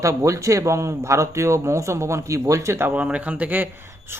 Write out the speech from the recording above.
বলছে এবং ভারতীয় মৌসম ভবন কি বলছে, তারপর আমরা এখান থেকে।